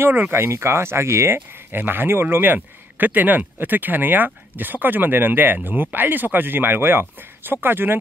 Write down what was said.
올라올 거 아닙니까? 싹이 많이 올라오면 그때는 어떻게 하느냐, 이제 솎아주면 되는데 너무 빨리 솎아주지 말고요. 솎아주는